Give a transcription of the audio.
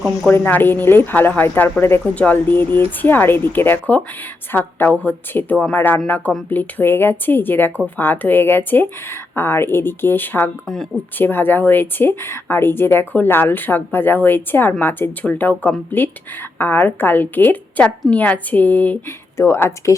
এরকম করে নাড়িয়ে নিলেই ভালো হয়। তারপরে দেখো জল দিয়ে দিয়েছি, আর এদিকে দেখো শাকটাও হচ্ছে। তো আমার রান্না কমপ্লিট হয়ে গেছে। এই যে দেখো ভাত হয়ে গেছে, আর এদিকে শাক উচ্ছে ভাজা হয়েছে, আর এই যে দেখো লাল শাক ভাজা হয়েছে, আর মাছের ঝোলটাও কমপ্লিট, আর কালকের চাটনি আছে। তো আজকে।